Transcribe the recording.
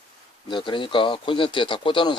네, 그러니까 콘센트에 다 꽂아놓은.